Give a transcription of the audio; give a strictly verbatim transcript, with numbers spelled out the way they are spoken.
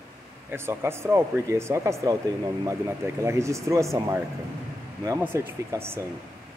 É só Castrol, porque só a Castrol tem o nome Magnatec. Ela registrou essa marca. Não é uma certificação.